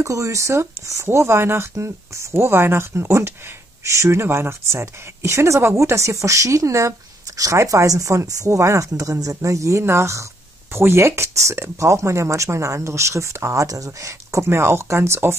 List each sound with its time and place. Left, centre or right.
0.0 s speech: right